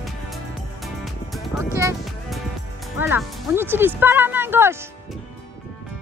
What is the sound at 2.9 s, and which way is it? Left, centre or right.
Speech, centre.